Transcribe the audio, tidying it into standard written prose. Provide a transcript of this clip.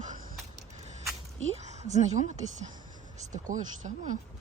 І знайомитися з такою ж самою.